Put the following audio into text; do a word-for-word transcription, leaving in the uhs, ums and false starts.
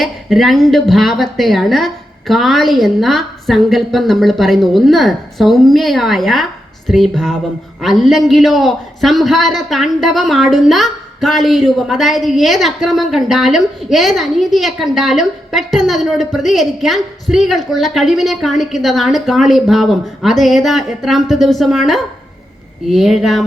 രണ്ട് ഭാവത്തെയാണ് കാളി എന്ന സങ്കല്പം നമ്മൾ പറയുന്നു. ഒന്ന് സൗമ്യയായ സ്ത്രീഭാവം, അല്ലെങ്കിലോ സംഹാര താണ്ഡവമാടുന്ന കാളീരൂപം. അതായത് ഏത് അക്രമം കണ്ടാലും ഏത് അനീതിയെ കണ്ടാലും പെട്ടെന്ന് അതിനോട് പ്രതികരിക്കാൻ സ്ത്രീകൾക്കുള്ള കഴിവിനെ കാണിക്കുന്നതാണ് കാളിഭാവം. അത് ഏതാ, എത്രാമത്തെ ദിവസമാണ്? ഏഴാം.